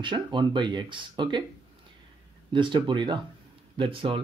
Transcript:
Function 1 by x. Okay, இந்த step புரியுதா? That's all.